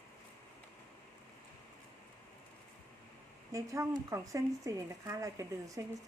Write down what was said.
ในช่องของเส้นที่ 4นะคะ เราจะดึงเส้นที่